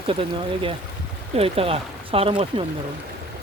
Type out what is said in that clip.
거든요. 여기다가 사람 없으면.